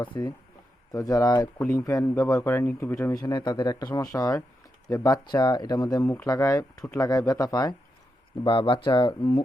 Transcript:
আছি। তো যারা কুলিং ফ্যান ব্যবহার করেন ইনকিউবেটর মেশিনে, তাদের একটা সমস্যা হয় যে বাচ্চা এটার মধ্যে মুখ লাগায়, ঠোঁট লাগায়, ব্যথা পায়, বা বাচ্চা।